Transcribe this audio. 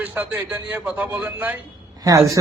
সাথে এটা নিয়ে কথা বলেন নাই? হ্যাঁ।